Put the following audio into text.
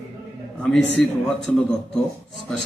আমি শ্রী প্রভাতচন্দ্র দত্ত, স্পেশাল।